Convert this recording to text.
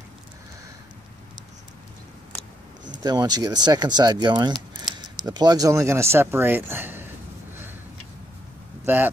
Then once you get the second side going, the plug's only going to separate that